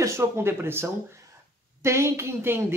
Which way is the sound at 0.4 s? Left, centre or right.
Right.